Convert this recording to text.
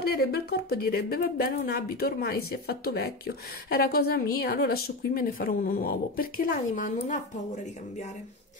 Guarderebbe il corpo e direbbe: va bene, un abito ormai si è fatto vecchio, era cosa mia, lo lascio qui, me ne farò uno nuovo, perché l'anima non ha paura di cambiare.